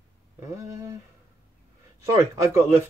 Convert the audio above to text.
Sorry, I've got lift.